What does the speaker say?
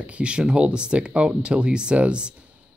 He shouldn't hold the stick out until he says,